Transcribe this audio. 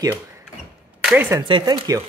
You. Grayson, say thank you.